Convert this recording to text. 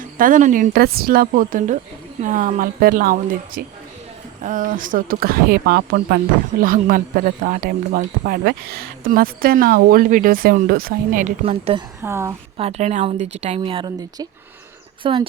ದಾದನ ಒಂಜಿ ಇಂಟ್ರೆಸ್ಟ್ಲ ಪೋತುಂಡು, ಮಲ್ಪೆರ್ಲ ಆವೊಂದಿಜ್ಜಿ. ಸೊ ತುಕ ಏಪ ಆಪುಂಡು ಪಂದ್ ವ್ಲಾಗ್ ಮಲ್ಪೆರೆ. ಸೊ ಆ ಟೈಮ್ಡ್ ಮಲ್ತ್ ಪಾಡ್ವೆ. ಮಸ್ತ್ ನಾ ಓಲ್ಡ್ ವೀಡಿಯೋಸೇ ಉಂಡು. ಸೊ ಐನ್ ಎಡಿಟ್ ಮಂತ್ ಪಾಡ್ರೆನೆ ಆವೊಂದಿಜ್ಜಿ, ಟೈಮ್ ಯಾರೊಂದಿಜ್ಜಿ. ಸೊ ಅಂಚ.